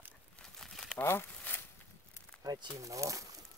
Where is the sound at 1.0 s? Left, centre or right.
Left.